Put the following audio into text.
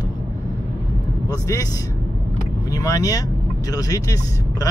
Вот здесь, внимание, держитесь,